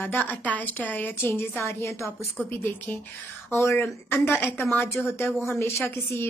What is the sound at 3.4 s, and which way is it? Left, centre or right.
A woman's voice, left.